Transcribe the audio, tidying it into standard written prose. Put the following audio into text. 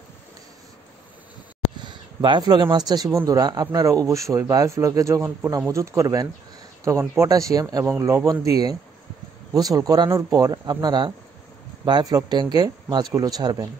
বায়োফ্লকে মাছ চাষি বন্ধুরা, আপনারা অবশ্যই বায়োফ্লকে যখন পোনা মজুত করবেন তখন পটাশিয়াম এবং লবণ দিয়ে গোসল করানোর পর আপনারা বায়োফ্লক ট্যাঙ্কে মাছগুলো ছাড়বেন।